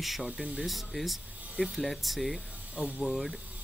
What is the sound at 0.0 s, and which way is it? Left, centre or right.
Speech, centre.